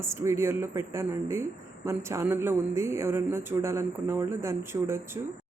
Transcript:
వీడియోలో పెట్టానండి, మన ఛానల్లో ఉంది. ఎవరన్నా చూడాలనుకున్న వాళ్ళు దాన్ని చూడొచ్చు.